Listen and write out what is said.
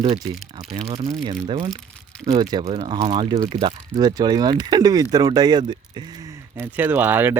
വെച്ച്. അപ്പോൾ ഞാൻ പറഞ്ഞു എന്താ വേണ്ട എന്ന് വെച്ചു. അപ്പോൾ ആ 4 രൂപയ്ക്ക് ഇതാ ഇത് വെച്ചോളി, രണ്ട് മിച്ചർ മുട്ടായി. അത് എന്നുവെച്ചാൽ അത് വാങ്ങണ്ട.